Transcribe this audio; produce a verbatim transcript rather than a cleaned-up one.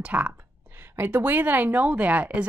Top. Right? The way that I know that is